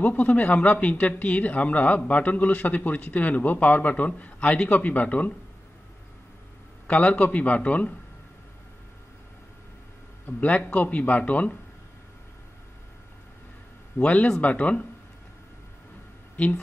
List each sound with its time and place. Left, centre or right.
0.0 s speech: left
6.9 s speech: left
10.4 s speech: left
13.9 s speech: left